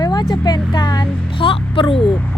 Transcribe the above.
ไม่ว่าจะเป็นการเพาะปลูก